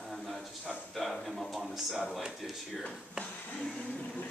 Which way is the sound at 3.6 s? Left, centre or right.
Centre.